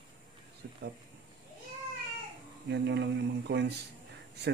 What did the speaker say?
Set up. Yan yung lang yung mga coins.